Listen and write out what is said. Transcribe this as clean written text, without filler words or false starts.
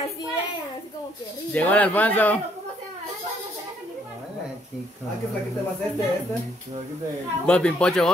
Así vean, así como que rico. Llegó el Alfonso. Hola, chicos. Ah, qué flaquito más este. Vos, Pimpocho.